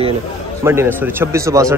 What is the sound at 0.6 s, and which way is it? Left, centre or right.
Speech, centre.